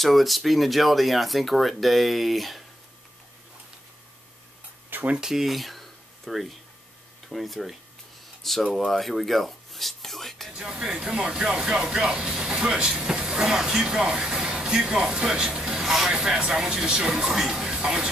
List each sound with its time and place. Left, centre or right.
0.0 s speech: centre
5.1 s speech: centre
10.5 s speech: centre
16.3 s speech: centre